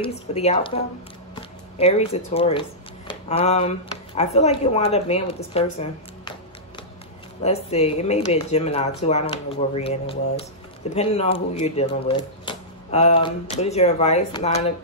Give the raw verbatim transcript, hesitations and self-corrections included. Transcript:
For the outcome? Aries or Taurus. Um, I feel like you wind up being with this person. Let's see. It may be a Gemini too. I don't know what Rihanna was. Depending on who you're dealing with. Um, what is your advice? Nine of